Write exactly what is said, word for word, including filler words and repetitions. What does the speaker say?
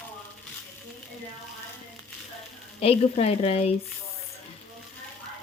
Egg fried rice.